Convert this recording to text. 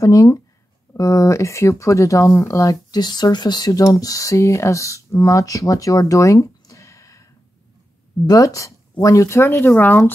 If you put it on like this surface, you don't see as much what you are doing. But when you turn it around,